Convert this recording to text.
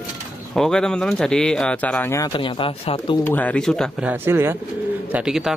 Oke teman-teman, jadi caranya ternyata satu hari sudah berhasil ya. Jadi kita